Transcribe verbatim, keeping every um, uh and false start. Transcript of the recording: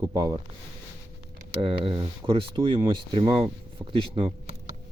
Power. Е, Користуємось трьома фактично.